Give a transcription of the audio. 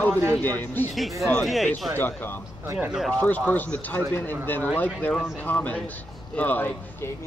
Video Games on Facebook.com. The first person to type in and then like their own comment of.